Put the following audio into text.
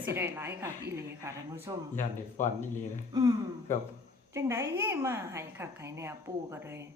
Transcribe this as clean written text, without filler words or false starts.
สิได้หลายคักอีหลีค่ะท่านผู้ชม ย่านได้ฟ้อนอีหลีนะ ครับ จังไดมาให้คักให้แน่ปู่ก็เลย